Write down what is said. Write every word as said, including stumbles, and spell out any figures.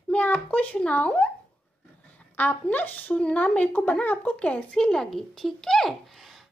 मैं आपको सुनाऊं, आप ना सुनना, मेरे को बना आपको कैसी लगी, ठीक है?